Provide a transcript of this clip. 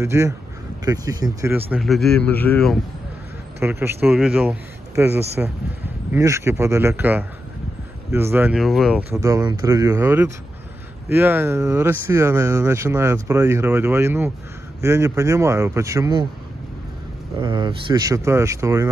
Людей, каких интересных людей мы живем. Только что увидел тезисы Мишки Подоляка, изданию Welt дал интервью. Говорит, Россия начинает проигрывать войну. Я не понимаю, почему все считают, что война.